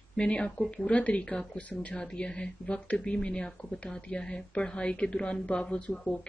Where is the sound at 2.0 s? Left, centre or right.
Left.